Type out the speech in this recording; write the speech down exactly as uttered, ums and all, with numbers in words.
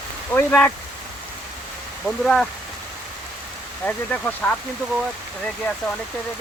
ওই রাখ। বন্ধুরা, এই যে দেখো সাপ কিন্তু রেগে আছে, অনেকটাই রেগে।